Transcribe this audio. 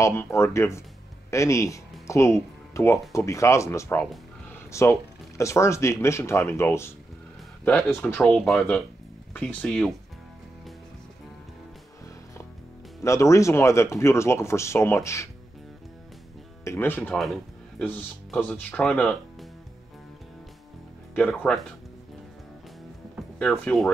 Problem or give any clue to what could be causing this problem. So as far as the ignition timing goes, that is controlled by the PCU. Now the reason why the computer's looking for so much ignition timing is because it's trying to get a correct air-fuel